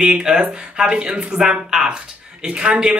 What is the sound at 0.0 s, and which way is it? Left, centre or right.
Speech, right.